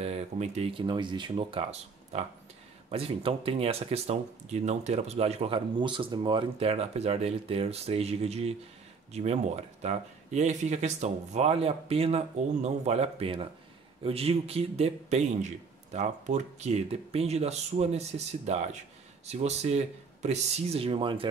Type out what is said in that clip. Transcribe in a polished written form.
Comentei que não existe no caso, tá? Mas enfim, então tem essa questão de não ter a possibilidade de colocar músicas na memória interna, apesar dele ter os 3 GB de memória, tá? E aí fica a questão, vale a pena ou não vale a pena? Eu digo que depende, tá? Porque depende da sua necessidade. Se você precisa de memória interna